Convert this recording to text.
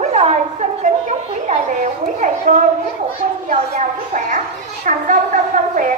Lời xin kính chúc quý đại biểu, quý thầy cô, quý phụ huynh dồi dào sức khỏe, thành công trong công việc.